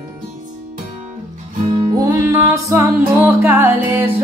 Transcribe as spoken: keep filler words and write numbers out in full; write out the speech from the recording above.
O nosso amor calejou.